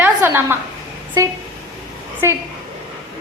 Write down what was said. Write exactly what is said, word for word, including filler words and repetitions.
சொன்னம்மா. Sit, sit.